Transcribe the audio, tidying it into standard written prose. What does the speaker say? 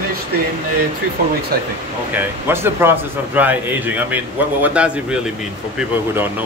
Finished in 3-4 weeks, I think. Okay. What's the process of dry aging? I mean, what does it really mean for people who don't know?